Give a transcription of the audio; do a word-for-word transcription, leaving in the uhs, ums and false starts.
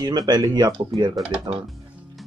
चीज मैं पहले ही आपको क्लियर कर देता हूँ।